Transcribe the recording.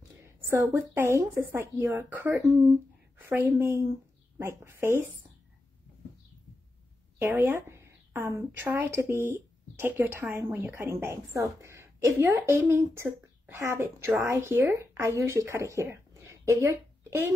So with bangs, it's like your curtain framing, like face area. Try to take your time when you're cutting bangs. So if you're aiming to have it dry here, I usually cut it here. If you're aiming